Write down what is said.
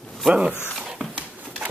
Woof.